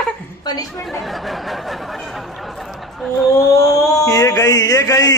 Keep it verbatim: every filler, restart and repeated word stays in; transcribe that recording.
Punishment है। ओ ये गई, ये गई।